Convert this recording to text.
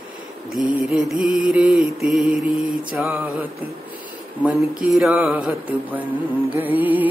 धीरे धीरे तेरी चाहत मन की राहत बन गई।